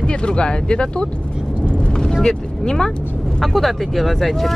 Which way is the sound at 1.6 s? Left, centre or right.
Left.